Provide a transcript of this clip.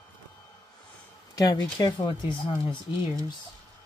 Gotta be careful with these on his ears.